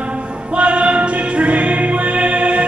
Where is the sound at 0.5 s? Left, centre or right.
Right.